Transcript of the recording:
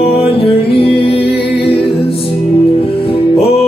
On your knees.